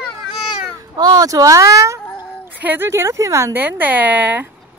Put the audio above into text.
좋아? 새들 괴롭히면 안 되는데.